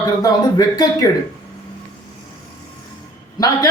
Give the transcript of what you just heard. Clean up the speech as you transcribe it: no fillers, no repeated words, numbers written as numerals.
தான் வந்து வெக்கக்கேடு. நான்.